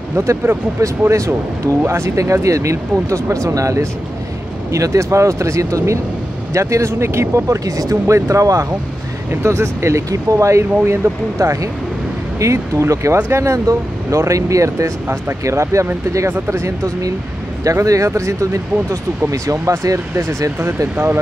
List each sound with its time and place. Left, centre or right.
0.1 s speech: right
20.9 s speech: right